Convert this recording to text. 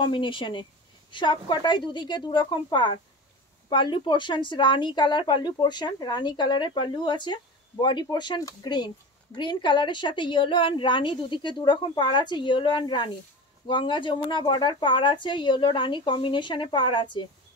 কম্বিনেশনে সব কটাই দুদিকে দুরকম পার। পাল্লু পোর্শন রানি কালার, পাল্লু পোর্শন রানি কালারের পাল্লু আছে। Body portion green, green কালারের সাথে ইয়েলো অ্যান্ড রানি, দুদিকে দুরকম পার আছে, yellow and Rani. Ganga Jamuna border পার আছে, ইয়েলো রানি কম্বিনেশনে পার আছে।